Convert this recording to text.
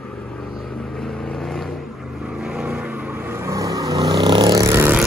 (no speech)